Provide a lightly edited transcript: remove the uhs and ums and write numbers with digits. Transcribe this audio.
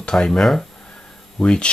Timer, which